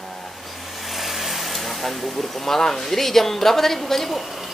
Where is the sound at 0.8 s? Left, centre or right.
Centre.